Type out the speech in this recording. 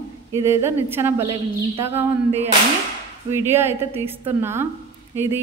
ఇదేదో నిచ్చెన భలే వింతగా ఉంది అని వీడియో అయితే తీస్తున్నా. ఇది.